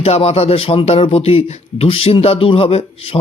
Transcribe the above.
পিতা মাতাদের সন্তানের প্রতি দুশ্চিন্তা দূর হবে।